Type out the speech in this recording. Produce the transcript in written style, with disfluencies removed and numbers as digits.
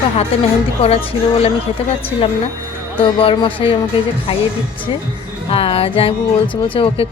তো হাতে মেহেন্দি পরা ছিল বলে আমি খেতে পাচ্ছিলাম না, তো বরমশাই আমাকে এই যে খাইয়ে দিচ্ছে। আর জামাইবাবু বলছে ওকে।